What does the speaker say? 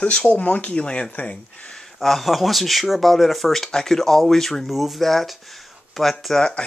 This whole Monkeyland thing, I wasn't sure about it at first. I could always remove that, but I